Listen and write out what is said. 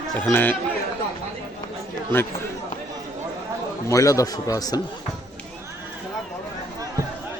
এখানে অনেক মহিলা দর্শক আছেন।